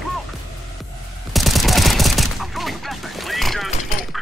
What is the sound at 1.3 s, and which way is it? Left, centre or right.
Fusillade, centre.